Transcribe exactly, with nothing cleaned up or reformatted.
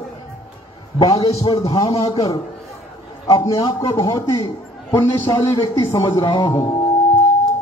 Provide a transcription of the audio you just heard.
बागेश्वर धाम आकर अपने आप को बहुत ही पुण्यशाली व्यक्ति समझ रहा हूं।